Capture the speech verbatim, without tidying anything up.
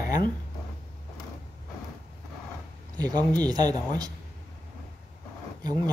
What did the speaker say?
Thì không gì thay đổi, giống nhau.